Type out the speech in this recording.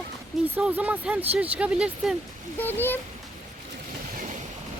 Nisa, o zaman sen dışarı çıkabilirsin. Deneyeyim.